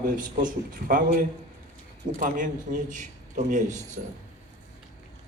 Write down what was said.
Aby w sposób trwały upamiętnić to miejsce.